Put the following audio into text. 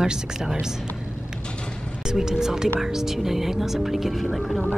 $6. Sweet and salty bars, $2.99. Those are pretty good if you like granola bars.